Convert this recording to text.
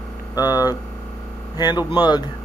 handled mug.